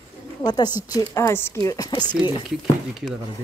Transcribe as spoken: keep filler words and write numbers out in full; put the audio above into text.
私、きゅう、あ、好き、好き。きゅうじゅうきゅう、きゅうじゅうきゅうだから。